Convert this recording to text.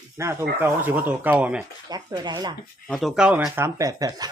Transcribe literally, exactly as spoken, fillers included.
หน้าทงเก่าสิว่าตัวเก่าอะแม่ จักตัวใดล่ะ เอาตัวเก่าไหมสามแปดแปด